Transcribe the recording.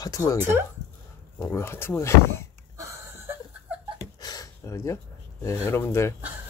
하트 모양이다. 왜 하트 모양이? 아니야? 네, 여러분들.